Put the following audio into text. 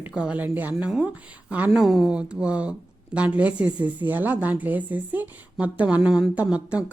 పెట్టుకోవాలండి. అన్నం దాంట్లో వేసేసేసి అలా దాంట్లో వేసేసి మొత్తం అన్నం అంతా మొత్తం.